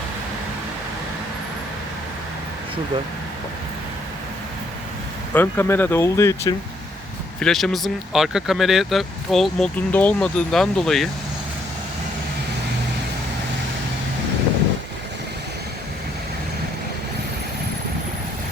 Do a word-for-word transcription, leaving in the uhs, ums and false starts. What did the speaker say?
Şurada. Ön kamerada olduğu için flaşımızın arka kamerada modunda olmadığından dolayı.